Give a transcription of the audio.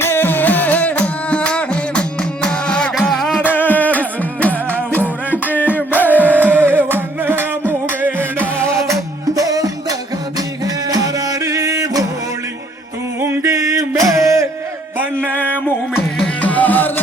உறங்குமே வண்ணமுமேடா. தோந்தகதிக. அரடி போலி தூங்குமே வண்ணமுமேடா.